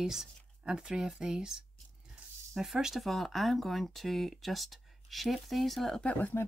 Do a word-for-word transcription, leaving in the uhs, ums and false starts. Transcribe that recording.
And three of these. Now first of all, I'm going to just shape these a little bit with my